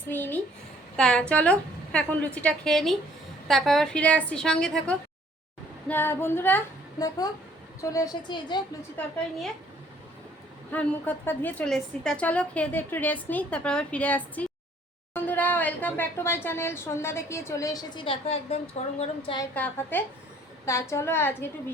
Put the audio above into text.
নিইনি। তা চলো এখন লুচিটা খেয়ে নিই, তারপর আবার ফিরে আসছি, সঙ্গে থাকো। না বন্ধুরা দেখো চলে এসেছি, এই যে লুচি তরকারি নিয়ে আর মুখ হাত পা ধুয়ে চলে এসেছি। তা চলো খেয়ে দিয়ে একটু রেস্ট নিই, তারপর আবার ফিরে আসছি। বন্ধুরা welcome back to my channel. সন্ধ্যা দেখিয়ে চলে এসেছি, দেখো একদম গরম গরম চায়ের কাপ হাতে। তা চলো আজকে একটু।